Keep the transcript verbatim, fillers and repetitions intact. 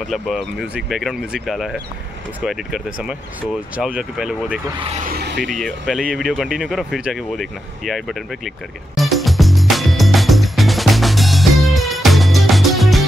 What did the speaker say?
मतलब music, background music डाला है उसको एडिट करते समय। सो जाओ जाके पहले वो देखो, फिर ये पहले ये वीडियो कंटिन्यू करो, फिर जाके वो देखना, ये आई बटन पर क्लिक करके।